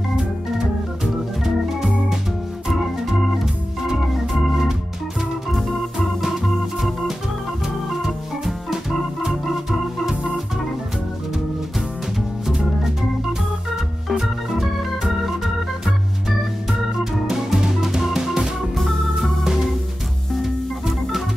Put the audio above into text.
(no speech)